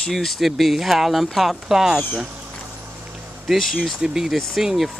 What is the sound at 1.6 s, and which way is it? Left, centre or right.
Speech, centre.